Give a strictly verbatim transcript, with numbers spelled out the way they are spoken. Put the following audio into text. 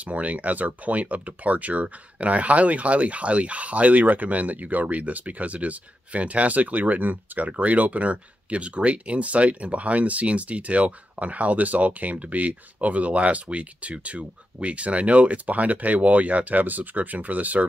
Morning as our point of departure. And I highly, highly, highly, highly recommend that you go read this because it is fantastically written. It's got a great opener, gives great insight and behind the scenes detail on how this all came to be over the last week to two weeks. And I know it's behind a paywall. You have to have a subscription for this service.